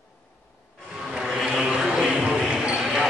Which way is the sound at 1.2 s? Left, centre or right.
Centre.